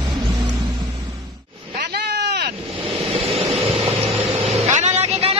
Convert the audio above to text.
Kanan. Kanan lagi, kanan.